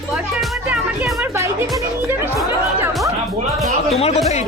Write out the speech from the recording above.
বর্ষার মধ্যে আমাকে আমার বাড়ি যেখানে নিয়ে যাবে সেখানেই যাবো। তোমার কোথায়?